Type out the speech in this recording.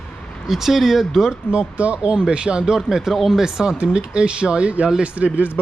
İçeriye 4.15, yani 4 metre 15 santimlik eşyayı yerleştirebiliriz.